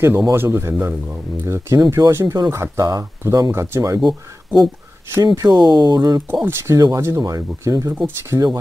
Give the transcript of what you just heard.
넘어가셔도 된다는 거. 그래서 기능표와 쉼표는 같다. 부담 갖지 말고 꼭 쉼표를 꼭 지키려고 하지도 말고 기능표를 꼭 지키려고.